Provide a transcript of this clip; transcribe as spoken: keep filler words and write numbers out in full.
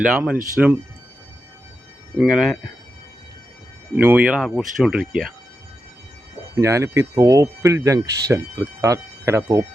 എല്ലാ മനുഷ്യനും ഇങ്ങനെ ന്യൂ ഇയർ ആഘോഷിച്ചുകൊണ്ടിരിക്കുക. ഞാനിപ്പോൾ ഈ തോപ്പിൽ ജംഗ്ഷൻ, തൃക്കാക്കര തോപ്പിൽ.